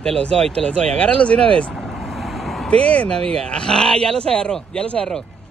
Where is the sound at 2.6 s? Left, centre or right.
Left.